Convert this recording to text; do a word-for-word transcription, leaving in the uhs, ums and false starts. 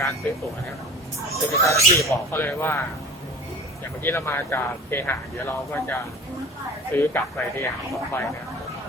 การซื้อตั๋วนะครับคือเจ้าหน้าที่บอกเขาเลยว่า อย่างเมื่อกี้เรามาจากเคหะเดี๋ยวเราก็จะ ซื้อกลับไปเคหะสองใบนะ